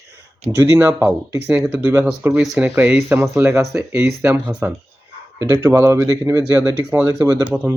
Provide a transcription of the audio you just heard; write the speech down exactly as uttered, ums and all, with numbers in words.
যদি না পাও, টিক চিহ্নের ক্ষেত্রে দুইবার সার্চ করবে, স্ক্রিনে একটা এইচ এম হাসান লেখা আছে, এইচ এম হাসান, এটা একটু ভালোভাবে দেখে নেবে। যে অধ্যায় টিক চিহ্ন দেখছে ওই প্রথম।